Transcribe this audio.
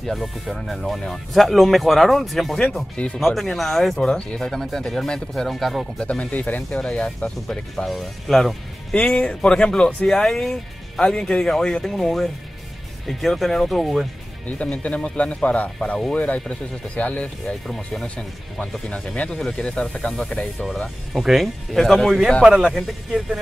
Ya lo pusieron en el nuevo Neón. O sea, lo mejoraron 100%. Sí, súper. No tenía nada de esto, ¿verdad? Sí, exactamente. Anteriormente pues era un carro completamente diferente, ahora ya está súper equipado, ¿verdad? Claro. Y, por ejemplo, si hay alguien que diga, oye, yo tengo un Uber y quiero tener otro Uber. Sí, también tenemos planes para Uber, hay precios especiales, hay promociones en cuanto a financiamiento, si lo quiere estar sacando a crédito, ¿verdad? Ok. Está muy Sí, la verdad es que bien para la gente que quiere tener.